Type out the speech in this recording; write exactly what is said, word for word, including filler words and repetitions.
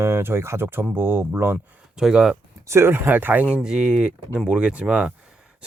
저희 가족 전부, 물론 저희가 수요일 날 다행인지는 모르겠지만.